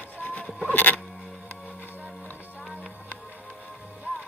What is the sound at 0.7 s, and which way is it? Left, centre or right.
Music, left.